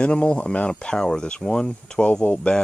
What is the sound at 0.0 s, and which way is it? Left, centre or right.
Speech, left.